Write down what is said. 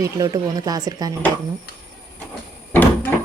വീട്ടിലോട്ട് പോകുന്നു, ക്ലാസ് എടുക്കാനുണ്ടായിരുന്നു.